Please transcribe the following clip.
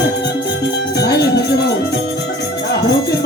नाही संजय भाऊ, शेवटी.